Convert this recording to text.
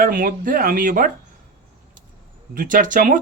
তার মধ্যে আমি এবার 2-4 চামচ।